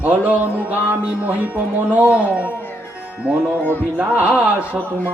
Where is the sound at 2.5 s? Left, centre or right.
Left.